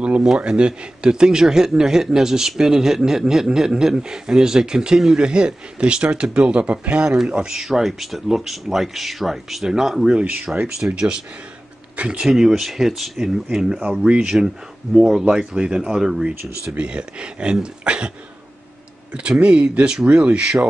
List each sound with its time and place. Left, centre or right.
0.0 s a man's voice: right
7.5 s a man's voice: centre
19.1 s speech: right